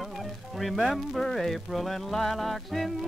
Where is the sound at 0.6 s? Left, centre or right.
Centre.